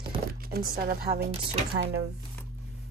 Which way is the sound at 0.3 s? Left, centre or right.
Right.